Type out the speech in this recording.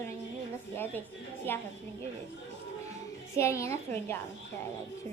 Turuncu ile siyah değiştirdim. Siyahla turuncuyu değiştirdim. Siyah yerine turuncu aldım. Şöyle.